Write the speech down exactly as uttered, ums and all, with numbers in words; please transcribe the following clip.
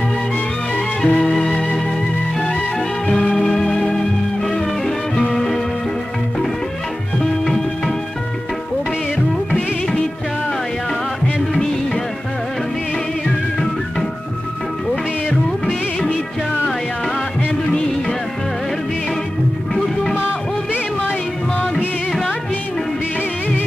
ඔබේ රූපේහි ඡායා ඇඳුනිය හෘදේ. ඔබේ රූපේහි ඡායා ඇඳුනිය හෘදේ. කුසුමා ඔබේමයි මාගේ රජින්දේ.